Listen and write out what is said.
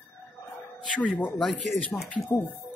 Show you what lake it is, my people.